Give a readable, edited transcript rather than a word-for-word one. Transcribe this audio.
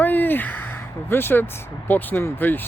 No i wyszedł bocznym wyjściem.